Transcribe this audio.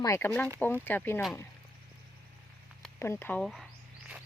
ไม้กำลังปงจ้ะพี่น้อง เพิ่นเผา